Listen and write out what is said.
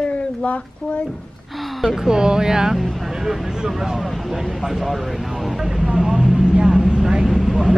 Lockwood. So cool, yeah.